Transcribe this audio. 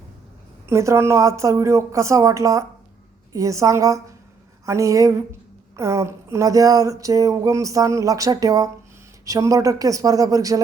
मित्रांनो, आजचा व्हिडिओ कसा वाटला हे सांगा आणि हे नद्याचे उगमस्थान लक्षात ठेवा. 100% स्पर्धा परीक्षेला.